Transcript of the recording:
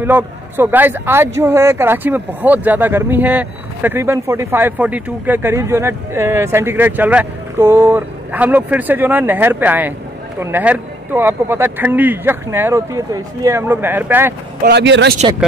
Vlog. So guys, आज जो है कराची में बहुत ज़्यादा गर्मी है, तकरीबन 45-42 के करीब जो है ना सेंटीग्रेड चल रहा है। तो हम लोग फिर से जो ना नहर पे आए हैं। तो नहर तो आपको पता है ठंडी यख नहर होती है, तो इसलिए हम लोग नहर पे आए। और आप ये रश चेक।